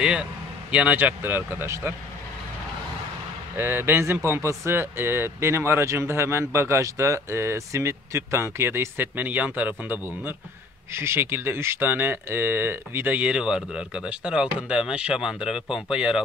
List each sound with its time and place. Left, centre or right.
0.0 s speech: centre
0.9 s speech: right
3.5 s speech: right
10.9 s speech: right; by 16.2 s centre